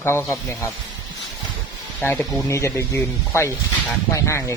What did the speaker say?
เขาครับเนี่ยครับ ช้างตระกูลนี้จะไปยืนไขว้ขาไขว้ห้างเลย